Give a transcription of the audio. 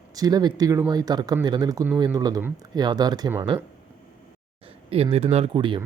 ചില വ്യക്തികളുമായി തർക്കം നിലനിൽക്കുന്നു എന്നുള്ളതും യാഥാർത്ഥ്യമാണ്. എന്നിരുന്നാൽ കൂടിയും.